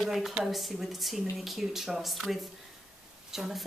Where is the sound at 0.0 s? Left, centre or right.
Centre.